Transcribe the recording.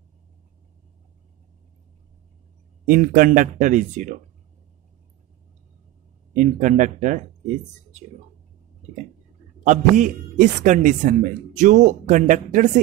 In conductor is zero, in conductor is zero, ठीक है। अभी इस कंडीशन में जो कंडक्टर से